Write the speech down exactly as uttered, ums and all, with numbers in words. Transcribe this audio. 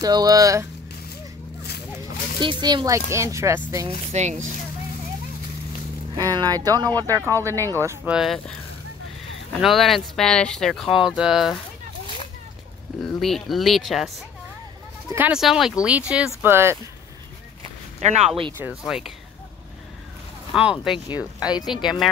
So, uh, these seem like interesting things. And I don't know what they're called in English, but I know that in Spanish they're called, uh, le- lichas. They kind of sound like leeches, but they're not leeches. Like, I don't think you, I think American.